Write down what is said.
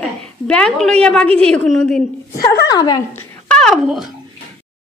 Bank লইয়া বাগি যাইও কোনোদিন। ছাড়ো না ব্যাংক। বাবু।